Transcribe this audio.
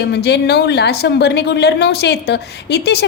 म्हणजे 9ला 100ने गुणल्यावर 900 येतं. इथे.